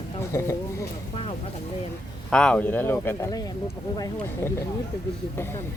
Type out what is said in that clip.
เต้าโบพวกกับฟ้าวพากันแล่น ข้าวอยู่แล้วลูกกัน ก็แล่นรถบอกไว้ให้ว่าใจเย็นๆใจเย็นๆจะสั่น